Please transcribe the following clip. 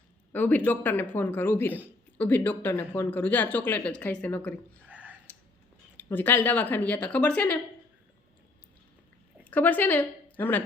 ઊભી, ડૉક્ટરને ફોન કરું. ઊભી રે, ઊભી, ડૉક્ટરને ફોન કરું. જા, ચોકલેટ જ ખાઈશે નકરી. હજી કાલ દવાખાને ગયા હતા, ખબર છે ને? ખબર છે ને? હમણાં.